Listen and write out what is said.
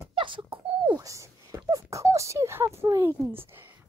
Yes, of course. Of course you have rings.